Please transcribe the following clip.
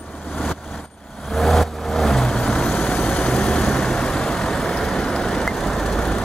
(no speech)